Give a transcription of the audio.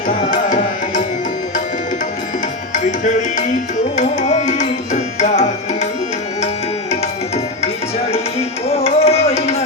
बिछड़ी कोई न जानी। बिछड़ी कोई न।